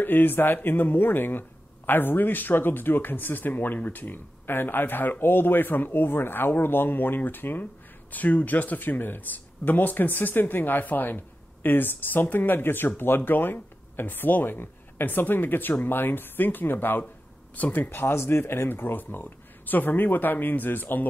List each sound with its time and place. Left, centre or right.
0.0 s speech: left